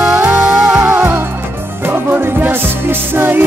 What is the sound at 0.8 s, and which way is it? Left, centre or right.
Music, right.